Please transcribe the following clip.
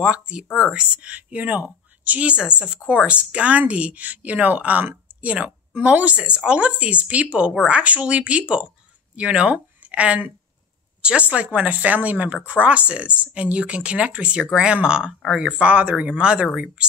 Walked the earth, you know, Jesus, of course, Gandhi, you know, Moses, all of these people were actually people, you know, and just like when a family member crosses and you can connect with your grandma or your father or your mother or your